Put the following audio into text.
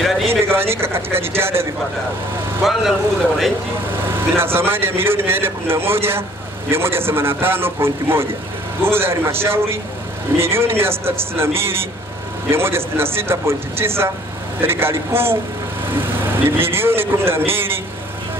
Miradi hii imegawanyika katika jitihada zifuatazo. Kwanza, nguvu za wananchi zina thamani ya milioni 411,185.1. Nguvu za halmashauri milioni 692,166.9. Serikali kuu ni bilioni 12.